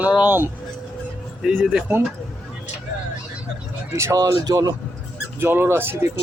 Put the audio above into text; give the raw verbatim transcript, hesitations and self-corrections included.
মনোরম। এই যে দেখুন, বিশাল জল জলরাশি দেখুন।